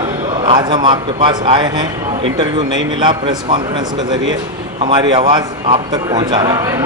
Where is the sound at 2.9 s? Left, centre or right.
Centre.